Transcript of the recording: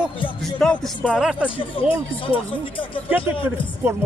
Ζητάω τη συμπαράσταση όλου του κόσμου και του εκπαιδευτικού κόσμου.